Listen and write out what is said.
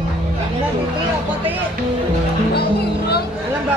Lah Titi apa Ti? Lah Mbak.